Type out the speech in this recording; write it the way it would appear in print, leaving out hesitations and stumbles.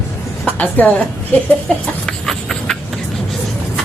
আজকে।